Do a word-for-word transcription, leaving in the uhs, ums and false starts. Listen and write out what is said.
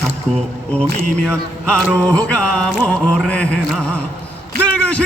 닭공이면 한우가 모래나 늙으신.